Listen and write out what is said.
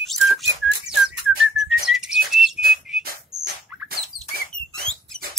(no speech)